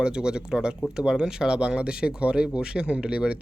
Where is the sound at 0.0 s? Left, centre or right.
Right.